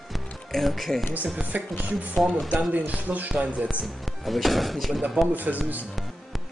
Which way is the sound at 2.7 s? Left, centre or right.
Right.